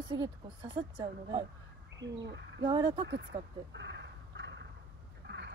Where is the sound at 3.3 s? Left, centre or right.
Right.